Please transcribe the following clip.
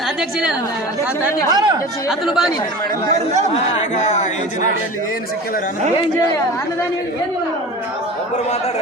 ಅಧ್ಯಕ್ಷ ಅದನ್ನು ಬಾ ನೀನು. ಏನ್ ಸಿಕ್ಕಿಲ್ಲ. ಏನ್ ಅನುದಾನ ಏನು?